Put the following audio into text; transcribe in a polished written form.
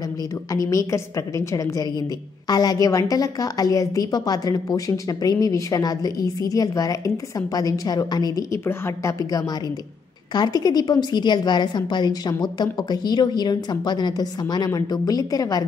లేదు అని మేకర్స్ ప్రకటించడం జరిగింది. అలాగే వంటలక్క అలియాస్ దీప పాత్రను పోషించిన ప్రేమి విశ్వనాథ్లు ఈ సీరియల్ ద్వారా ఎంత సంపాదించారు అనేది ఇప్పుడు హాట్ టాపిక్గా మారింది. కార్తీక దీపం సీరియల్ ద్వారా సంపాదించిన మొత్తం ఒక హీరో హీరోయిన్ సంపాదనతో సమానమంటూ బుల్లితెర.